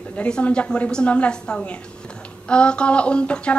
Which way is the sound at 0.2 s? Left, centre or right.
Centre.